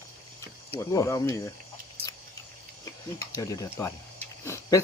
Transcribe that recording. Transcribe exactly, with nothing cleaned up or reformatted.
ปวดเรามีเลย เดี๋ยวเดี๋ยวเดี๋ยวตอนเป็น